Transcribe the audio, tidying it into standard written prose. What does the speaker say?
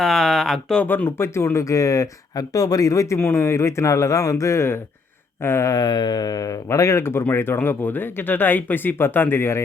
October 31க்கு October 23, 24 தான் வந்து வடகிழக்கு பருவமழை தொடங்க போகுது. கிட்டத்தட்ட ஐப்பசி 10ஆம் தேதி வரை.